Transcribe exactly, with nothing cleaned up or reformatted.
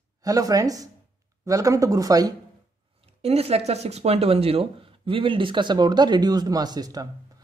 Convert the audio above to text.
Hello friends, welcome to Gurufy. In this lecture six point one zero, we will discuss about the reduced mass system.